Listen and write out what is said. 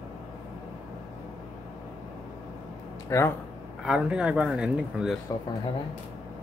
I don't think I got an ending from this so far, have I?